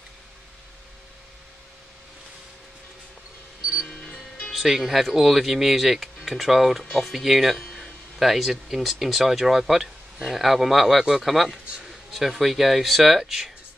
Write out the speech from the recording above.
So you can have all of your music controlled off the unit that is inside your iPod. Album artwork will come up. So if we go search.